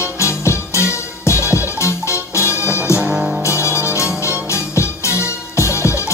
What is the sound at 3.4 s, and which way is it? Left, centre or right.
Music, left.